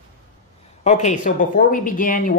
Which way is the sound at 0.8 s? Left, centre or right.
Left.